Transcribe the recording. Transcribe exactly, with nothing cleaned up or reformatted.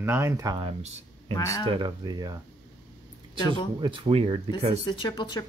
Nine times Wow. instead of the. Uh, it's just, Double. it's weird because This is the triple, triple.